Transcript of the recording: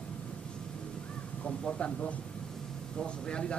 Comportan dos realidades.